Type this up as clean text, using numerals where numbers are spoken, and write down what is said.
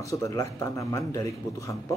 Maksud adalah tanaman dari kebutuhan pokok.